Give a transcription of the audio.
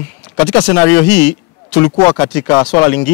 Katika scenario hii tulikuwa katika swala lingine.